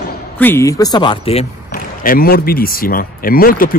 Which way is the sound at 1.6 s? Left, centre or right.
Left.